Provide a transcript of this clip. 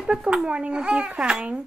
Typical morning with you crying.